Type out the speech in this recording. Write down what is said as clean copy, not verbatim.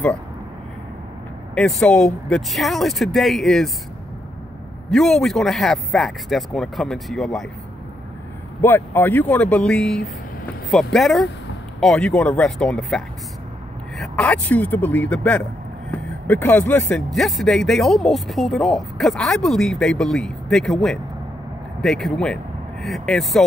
And so the challenge today is you're always going to have facts that's going to come into your life. But are you going to believe for better, or are you going to rest on the facts? I choose to believe the better. Because listen, yesterday they almost pulled it off because I believe they believe they could win. They could win. And so